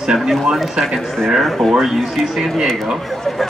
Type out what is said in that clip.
71 seconds there for UC San Diego.